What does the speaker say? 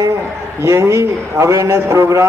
यही awareness programme.